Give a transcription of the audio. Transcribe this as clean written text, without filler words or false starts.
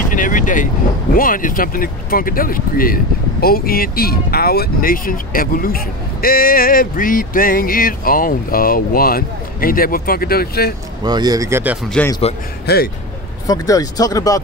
And every day. One is something that Funkadelix created. O-N-E, our nation's evolution. Everything is on the one. Ain't that what Funkadelix said? Well, yeah, they got that from James, but hey, Funkadelix talking about